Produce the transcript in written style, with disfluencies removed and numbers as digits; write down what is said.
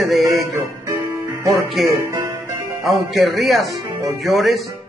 De ello, porque aunque rías o llores,